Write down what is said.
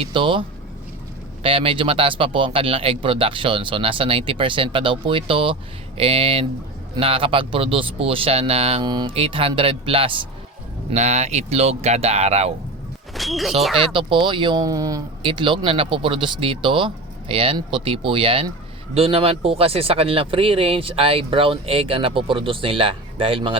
Dito. Kaya medyo mataas pa po ang kanilang egg production. So nasa 90% pa daw po ito and nakakapag-produce po siya ng 800 plus na itlog kada araw. So ito po yung itlog na napoproduce dito. Ayan, puti po yan. Doon naman po kasi sa kanilang free range ay brown egg ang napoproduce nila dahil mga